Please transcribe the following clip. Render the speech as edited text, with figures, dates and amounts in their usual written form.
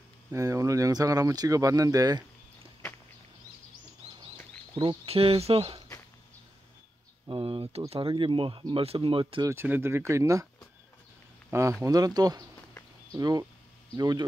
네, 오늘 영상을 한번 찍어 봤는데 그렇게 해서 또 다른 게 뭐 한 말씀 뭐 더 전해드릴 거 있나? 아, 오늘은 또 요.